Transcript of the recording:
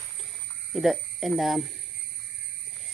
ഇത് എന്താ?